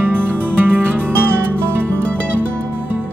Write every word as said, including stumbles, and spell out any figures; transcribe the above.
(no speech)